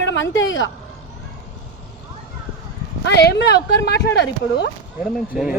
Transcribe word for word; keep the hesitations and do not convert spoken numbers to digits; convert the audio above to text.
అంతే ఇక. ఆ, ఏమ్రా ఒక్కరు మాట్లాడారు ఇప్పుడు? మేడం, మేము.